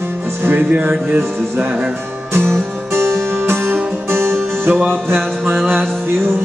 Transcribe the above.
This graveyard his desire. So I'll pass my last few